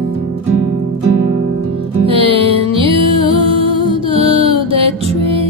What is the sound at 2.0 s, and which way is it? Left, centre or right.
Music, centre.